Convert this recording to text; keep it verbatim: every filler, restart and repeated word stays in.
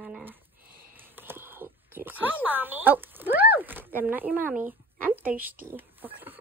Hi, Mommy. Oh, I'm not your mommy. I'm thirsty. Okay.